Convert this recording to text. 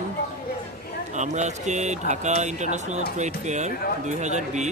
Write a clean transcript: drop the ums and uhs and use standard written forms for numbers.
আমরা আজকে Dhaka international trade fair 2020।